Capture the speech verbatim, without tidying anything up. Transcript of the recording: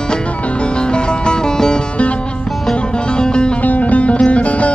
(no speech)